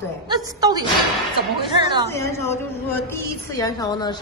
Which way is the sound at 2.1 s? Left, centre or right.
Centre.